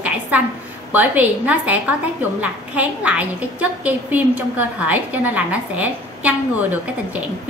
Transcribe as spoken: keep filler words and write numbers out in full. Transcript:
Cải xanh, bởi vì nó sẽ có tác dụng là kháng lại những cái chất gây viêm trong cơ thể, cho nên là nó sẽ ngăn ngừa được cái tình trạng.